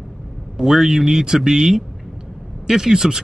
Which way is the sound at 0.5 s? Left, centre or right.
Centre.